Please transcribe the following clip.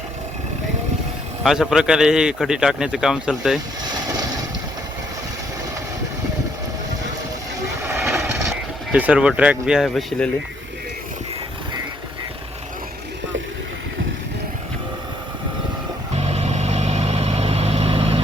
अशा प्रकारे हे खडी टाकण्याचं काम चालतंय. हे सर्व ट्रॅक बी आहे बसलेले.